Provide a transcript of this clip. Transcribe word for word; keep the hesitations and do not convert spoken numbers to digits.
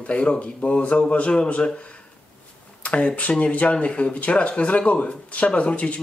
Tutaj rogi, bo zauważyłem, że przy niewidzialnych wycieraczkach z reguły trzeba zwrócić